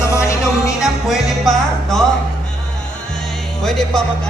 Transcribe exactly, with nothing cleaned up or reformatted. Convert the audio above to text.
Sa mga ninong ninang, pwede pa, no? Pwede pa mag.